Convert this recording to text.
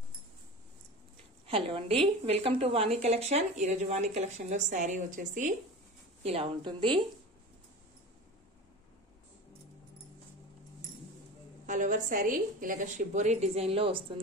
Hello అండి, welcome to Vani collection. ఈరోజు వాణి కలెక్షన్లో శారీ వచ్చేసి ఇలా ఉంటుంది. ఆల్ ఓవర్ శారీ ఇలాగ షిబోరి డిజైన్లో వస్తుంది.